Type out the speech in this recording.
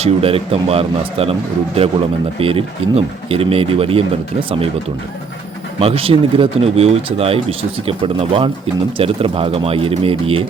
മഹിഷിയുടെ രക്തം വാർന്ന സ്ഥലം രുദ്രകുളം എന്ന പേരിൽ ഇന്നും എരുമേലി വലിയമ്പലത്തിന് സമീപത്തുണ്ട്. മഹിഷി നിഗ്രഹത്തിന് ഉപയോഗിച്ചതായി വിശ്വസിക്കപ്പെടുന്ന വാൾ ഇന്നും ചരിത്രഭാഗമായി എരുമേലിയെ